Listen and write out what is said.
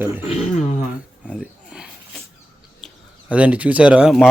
అది అదండి చూసారా.